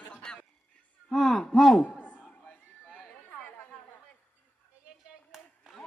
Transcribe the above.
5 เท่า